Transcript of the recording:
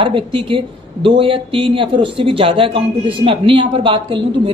हर व्यक्ति के 2 या 3 या फिर उससे भी ज़्यादा अकाउंट हो। जैसे मैं अपने यहाँ पर बात कर लूँ तो मेरे